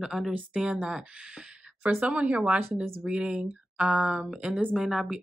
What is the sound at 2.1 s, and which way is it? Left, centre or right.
A woman's voice, right.